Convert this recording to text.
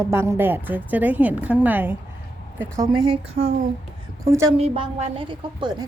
บังแดดจะได้เห็นข้างใน แต่เขาไม่ให้เข้า คงจะมีบางวันนะที่เขาเปิดให้